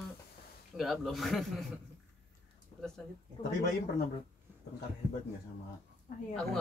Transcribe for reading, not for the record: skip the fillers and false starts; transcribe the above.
Enggak, belum. Terus lanjut. Tapi Baim pernah bertengkar hebat nggak sama? Ah, iya. Aku.